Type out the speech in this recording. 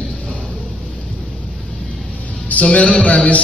So merong promise.